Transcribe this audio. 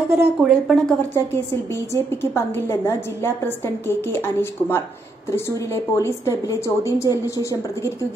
വടകര കുഴൽപ്പണ കവർച്ചാ കേസിൽ ബിജെപിക്ക് പങ്കില്ലെന്ന് ജില്ലാ president KK Aneesh Kumar. തൃശൂരിലെ പോലീസ് ക്ലബിലെ ചോദ്യം ചെയ്യലിനു ശേഷം പ്രതികരിക്കുകയായിരുന്നു.